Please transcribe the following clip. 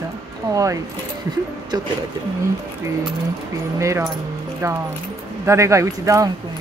かわいい。ちょっとだけ。ミッフィー、ミッフィー、メラニー、ダン。誰がいい？うちダン君。